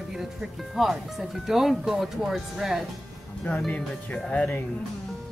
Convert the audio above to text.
Be the tricky part, is that you don't go towards red. No, I mean, but you're adding.